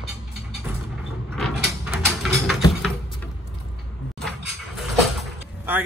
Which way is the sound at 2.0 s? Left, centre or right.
Centre.